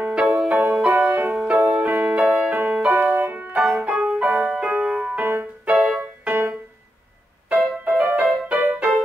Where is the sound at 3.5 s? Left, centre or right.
Centre.